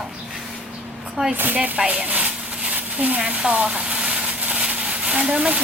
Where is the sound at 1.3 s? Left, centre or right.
Right.